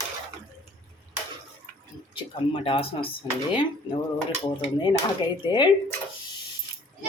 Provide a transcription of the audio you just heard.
మంచి కమ్మటి వాసన వస్తుంది, నోరు ఊరిపోతుంది నాకైతే.